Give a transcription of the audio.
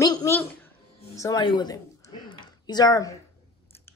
Mink, mink. Somebody with it. These are.